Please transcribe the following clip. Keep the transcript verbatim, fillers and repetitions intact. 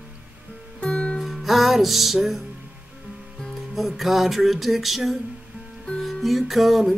How to sell a contradiction. You come and